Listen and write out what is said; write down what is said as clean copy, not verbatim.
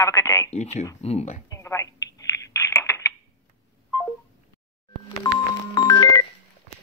Have a good day. You too. Bye. Bye-bye.